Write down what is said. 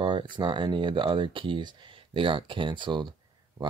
It's not any of the other keys. They got canceled.